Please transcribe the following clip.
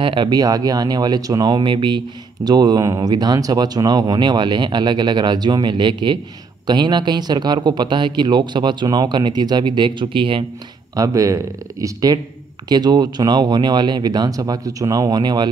है अभी आगे आने वाले चुनाव में भी जो विधानसभा चुनाव होने वाले हैं अलग अलग राज्यों में लेके, कहीं ना कहीं सरकार को पता है कि लोकसभा चुनाव का नतीजा भी देख चुकी है। अब स्टेट के जो चुनाव होने वाले हैं, विधानसभा के चुनाव होने वाले।